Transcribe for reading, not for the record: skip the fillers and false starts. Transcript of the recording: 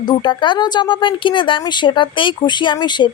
2 টাকারও জামা প্যান্ট কিনে দেয়, আমি সেটাতেই খুশি। আমি।